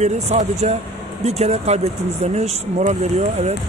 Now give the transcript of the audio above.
Beri sadece bir kere kaybettiniz demiş. Moral veriyor. Evet.